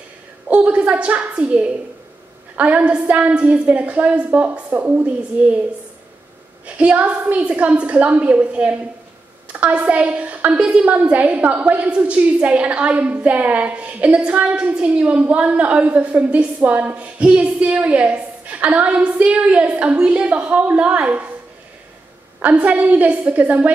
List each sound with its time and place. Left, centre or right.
0.5 s a sound: centre
2.5 s a woman's voice: centre
6.6 s a woman's voice: centre
22.4 s a woman's voice: right